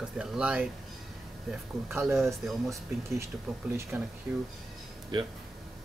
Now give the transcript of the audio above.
Because they're light, they have cool colors, they're almost pinkish to purplish kind of hue. Yep.